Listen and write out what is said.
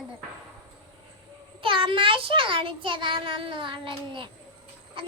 തമാശ കാണിച്ചതാണെന്ന് പറഞ്ഞ്.